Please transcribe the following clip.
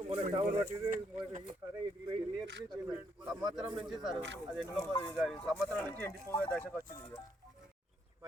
సంవత్సరం నుంచి సార్ అది సంవత్సరం నుంచి ఎండిపోయే దశకు వచ్చింది ఇక.